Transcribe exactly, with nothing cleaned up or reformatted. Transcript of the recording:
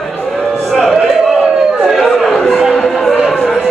So, there you are.